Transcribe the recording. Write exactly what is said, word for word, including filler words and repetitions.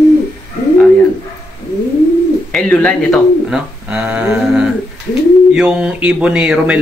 Ayan. L U line ito, ano? Uh, yung ibon ni Romel.